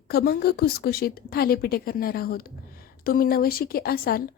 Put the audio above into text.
खमंग खुसखुशीत थालीपीठे करणार आहोत. तुम्ही नवशिके असाल.